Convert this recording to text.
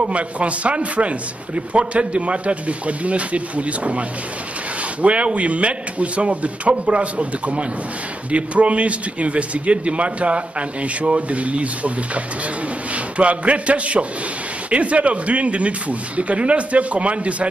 Of my concerned friends reported the matter to the Kaduna State Police Command, where we met with some of the top brass of the command. They promised to investigate the matter and ensure the release of the captives. To our greatest shock, instead of doing the needful, the Kaduna State Command decided